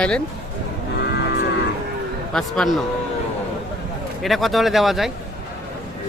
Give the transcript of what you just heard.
চাইলেন 55। এটা কত হলে দেওয়া যায়?